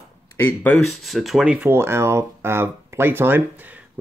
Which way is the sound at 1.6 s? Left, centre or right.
Right.